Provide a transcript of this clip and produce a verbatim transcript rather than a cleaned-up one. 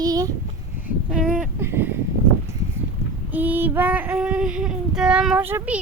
I, i będę może bił.